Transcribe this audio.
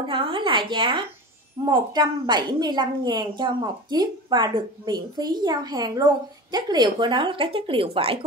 Nó là giá 175.000 cho một chiếc và được miễn phí giao hàng luôn. Chất liệu của nó là cái chất liệu vải.